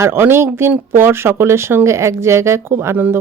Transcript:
আর অনেক দিন পর সকলের সঙ্গে এক জায়গায় খুব আনন্দ।